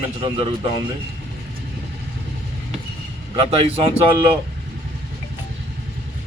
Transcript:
ప్రారంభించడం జరుగుతూ ఉంది. గత 5 సంవత్సరాల్లో.